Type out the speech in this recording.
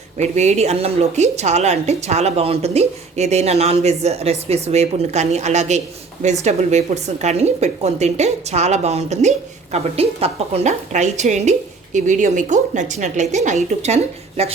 వేడి వేడి అన్నంలోకి చాలా అంటే చాలా బాగుంటుంది. ఏదైనా non veg recipes వేపుడు కానీ అలాగే వెజిటబుల్ వేపుడ్స్ కానీ పెట్టుకొని తింటే చాలా బాగుంటుంది. కాబట్టి తప్పకుండా ట్రై చేయండి. ఈ వీడియో మీకు నచ్చినట్లయితే నా యూట్యూబ్ ఛానల్.